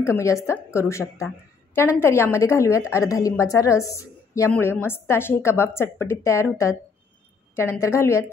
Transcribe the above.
कमी जास्त करू शकता. त्यानंतर यामध्ये घालूयात अर्धा लिंबाचा रस, यामुळे मस्त असे हे कबाब चटपटीत तयार होतात. त्यानंतर घालूयात.